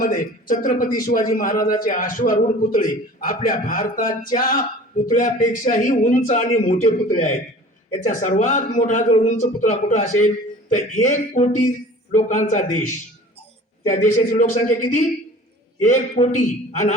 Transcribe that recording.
मध्ये छत्रपती शिवाजी महाराजाचे अश्वारूढ पुतळे आपल्या भारताच्या पुतळ्यापेक्षाही उंच आणि मोठे पुतळे आहेत. याच्या सर्वात मोठा जर उंच पुतळा कुठं असेल तर 1 कोटी लोकांचा देश. त्या देशाची लोकसंख्या किती? 1 कोटी. आणि